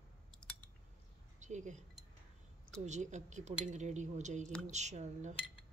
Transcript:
ठीक है, तो ये आपकी पुडिंग रेडी हो जाएगी इंशाअल्लाह।